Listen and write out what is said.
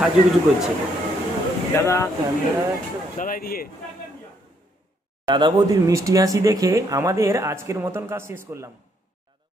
সাজুগুজু করছে। দাদা দাদা এদিকে। দাদা বৌদির মিষ্টি হাসি দেখে আমাদের আজকের মতন কাজ শেষ করলাম।